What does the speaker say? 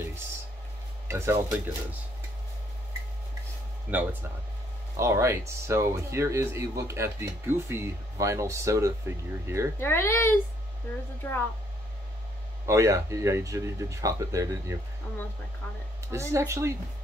Case. I don't think it is. No, it's not. All right, so here is a look at the Goofy vinyl soda figure here. There it is. There's a drop. Oh yeah, you did drop it there, didn't you? Almost, I caught it. This is actually.